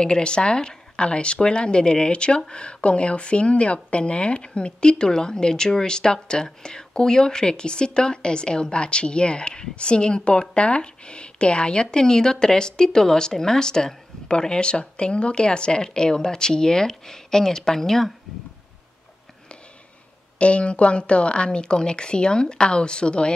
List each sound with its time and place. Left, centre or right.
0.0 s speech: left
20.3 s speech: left